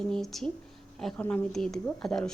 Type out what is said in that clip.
নিয়েছি। এখন আমি দিয়ে দেব আদা।